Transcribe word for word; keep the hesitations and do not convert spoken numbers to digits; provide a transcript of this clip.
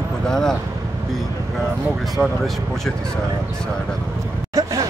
Dana bi mogli stvarno već početi sa, sa radovima.